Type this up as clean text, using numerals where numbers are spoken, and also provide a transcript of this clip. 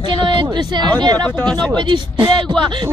Que no entres en la guerra porque no pedís tregua.